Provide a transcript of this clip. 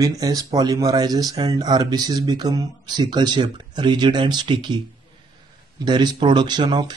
S polymerizes and RBCs become sickle-shaped, rigid and sticky. There is production of